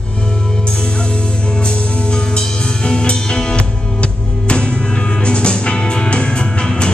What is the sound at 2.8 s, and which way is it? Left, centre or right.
Music, left.